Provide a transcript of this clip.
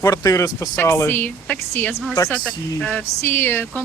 Квартири списали. Таксі, я змогла Таксі. сказати, всі.